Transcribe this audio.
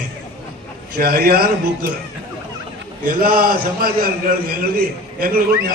சரியான புக்கு. எல்லா சமாச்சாரங்களும் எழுதி எங்களுக்கு.